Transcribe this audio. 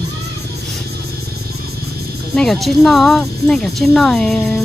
Này cả chín nó, này cả chín nó.